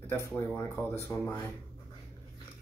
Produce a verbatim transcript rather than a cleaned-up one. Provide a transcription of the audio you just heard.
I definitely want to call this one my